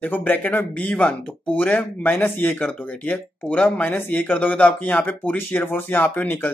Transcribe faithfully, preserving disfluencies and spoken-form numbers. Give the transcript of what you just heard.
देखो ब्रैकेट में B one, तो पूरे माइनस ये कर दोगे, ठीक है, पूरा माइनस ये कर दोगे तो आपकी यहाँ पे पूरी शियर फोर्स यहाँ पे निकल।